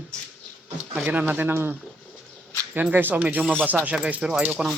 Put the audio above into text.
Lagyan na natin ng yan guys, oh, medyo mabasa siya guys, pero ayaw ko nang.